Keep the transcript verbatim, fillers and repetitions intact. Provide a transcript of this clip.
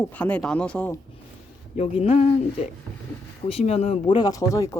반을 나눠서 여기는 이제 보시면은 모래가 젖어 있거든요.